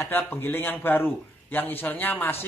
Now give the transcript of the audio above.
Ada penggiling yang baru, yang istilahnya masih.